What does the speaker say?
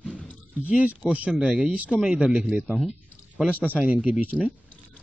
ये क्वेश्चन रह गया, इसको मैं इधर लिख लेता हूँ, प्लस का साइन इनके बीच में।